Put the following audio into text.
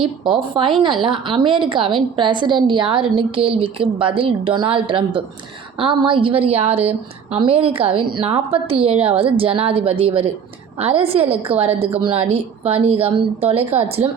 இப்போது ஃபைனலாக அமெரிக்காவின் பிரசிடெண்ட் யாருன்னு கேள்விக்கு பதில் டொனால்ட் ட்ரம்ப். ஆமாம், இவர் யார்? அமெரிக்காவின் 47வது ஜனாதிபதி இவர். அரசியலுக்கு வர்றதுக்கு முன்னாடி வணிகம், தொலைக்காட்சியிலும்.